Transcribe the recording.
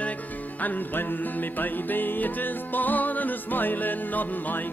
And when me baby it is born and smiling on my